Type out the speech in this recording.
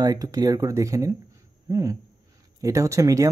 একটু ক্লিয়ার করে দেখে নিন। এটা হচ্ছে মিডিয়াম।